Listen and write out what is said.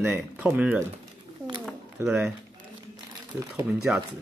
呢，透明人。这个嘞，这是透明架子。